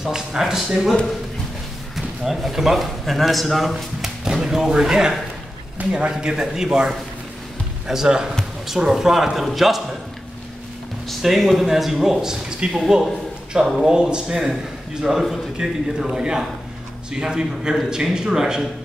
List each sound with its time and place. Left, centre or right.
0.0 s a man's voice: centre
2.0 s a man's voice: centre
4.2 s a man's voice: centre
11.1 s a man's voice: centre
13.7 s a man's voice: centre
13.9 s a man's voice: centre
15.0 s a man's voice: centre